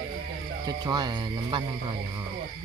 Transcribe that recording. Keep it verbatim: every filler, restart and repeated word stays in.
Cho cho làm ban không rồi.